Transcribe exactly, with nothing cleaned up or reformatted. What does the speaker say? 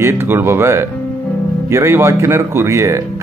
ஏற்றுக்கொள்பவர் இறைவாக்கினருக்குரிய.